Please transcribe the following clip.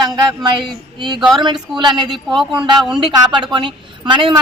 ఈ government school అనేది పోకుండా ఉండి కాపాడుకొని మనది.